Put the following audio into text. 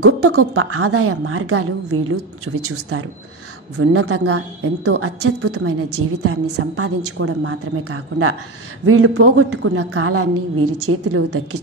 గొప్ప గొప్ప ఆదాయ మార్గాలు వీళ్ళు చవిచూస్తారు. ఉన్నతంగా ఎంతో అత్యద్భుతమైన జీవితాన్ని సంపాదించుకోవడం మాత్రమే కాకుండా వీళ్ళు పోగొట్టుకున్న కాలాన్ని వీరి చేతిలో.